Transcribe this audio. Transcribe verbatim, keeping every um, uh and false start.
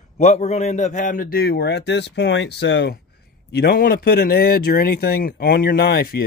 What we're gonna end up having to do, we're at this point, so you don't wanna put an edge or anything on your knife yet.